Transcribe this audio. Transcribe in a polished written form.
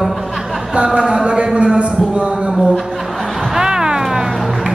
Tama na, lagay mo na lang sa bunganga mo. Ah.